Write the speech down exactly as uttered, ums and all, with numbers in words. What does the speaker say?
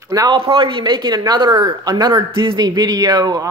Now I'll probably be making another another Disney video.